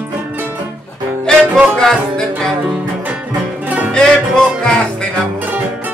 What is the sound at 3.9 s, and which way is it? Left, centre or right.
Music, centre.